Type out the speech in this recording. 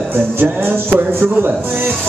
And jazz square to the left.